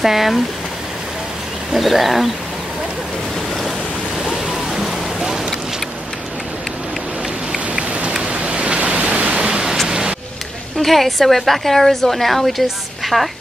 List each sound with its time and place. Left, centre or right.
0.0 s speech: centre
1.7 s a woman's voice: centre
4.5 s music: centre
7.5 s rain: right
8.2 s pink noise: right
9.5 s pink noise: centre
9.8 s a sound: centre
10.8 s a woman's voice: centre